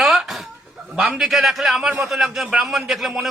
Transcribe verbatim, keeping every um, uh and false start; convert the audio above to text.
বাম দিকে রাখলে আমার মতন একজন ব্রাহ্মণ দেখলে মনে।